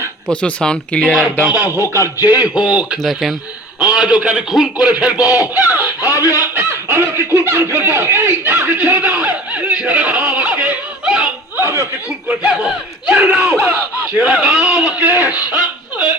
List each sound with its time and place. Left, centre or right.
0.3 s speech: centre
1.5 s speech: right
1.7 s speech: left
2.1 s speech: right
2.6 s a man's voice: centre
3.0 s a man's voice: centre
5.2 s speech: left
6.7 s speech: right; by 11.3 s centre
11.5 s chuckle: right
12.3 s a man's voice: centre; by 13.7 s right
14.2 s a man's voice: centre
15.4 s chuckle: centre